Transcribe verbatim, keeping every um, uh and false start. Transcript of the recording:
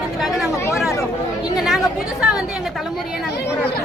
நாங்க போராடுறோம். இங்க நாங்க புதுசா வந்து எங்க தலைமுறையை நாங்க போராடுறோம்.